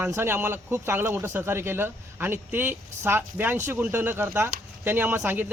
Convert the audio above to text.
माणसाने आम्हाला खूप चांगलं मोठं सहकार्य केलं आणि ते 82 गुंठ न करता त्यांनी आम्हाला सांगितलं.